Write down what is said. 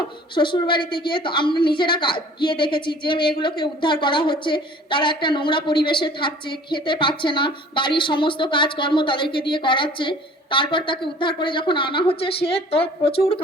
শ্বশুর বাড়িতে গিয়ে তো আমরা নিজেরা গিয়ে দেখেছি যে মেয়েগুলোকে উদ্ধার করা হচ্ছে, তারা একটা নোংরা পরিবেশে থাকছে, খেতে পাচ্ছে না, বাড়ির সমস্ত কাজকর্ম তাদেরকে দিয়ে করাচ্ছে। তারপর তাকে উদ্ধার করে যখন আনা হচ্ছে, সে তো প্রচুর।